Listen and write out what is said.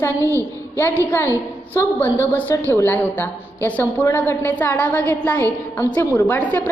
पोलिसांनीही या ठिकाणी चोख बंदोबस्त ठेवला होता. या संपूर्ण घटनेचा आढावा घेतला आहे आमचे मुरबाडचे.